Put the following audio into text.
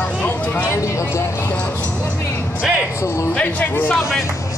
The entirety of that catch. Hey, check this out, man.